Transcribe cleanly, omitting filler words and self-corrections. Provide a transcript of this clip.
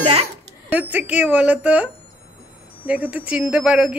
দেখ হচ্ছে কে বলো তো, দেখো তো চিনতে পারো কি?